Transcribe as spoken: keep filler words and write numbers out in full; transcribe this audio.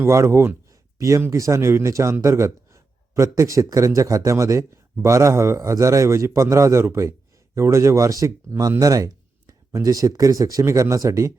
वाढ होऊन P M किसान योजनेच्या अंतर्गत प्रत्येक शेतकऱ्यांच्या खात्यामध्ये बारा ह हजाराऐवजी पंधरा हजार रुपये एवढं जे वार्षिक मानधन आहे, म्हणजे शेतकरी सक्षमीकरणासाठी.